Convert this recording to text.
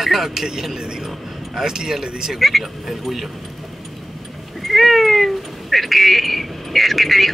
Ok, ya le digo. Ah, es que ya le dice Willow, el Willow. Porque es que te dijo.